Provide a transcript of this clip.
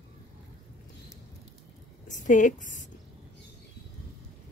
6.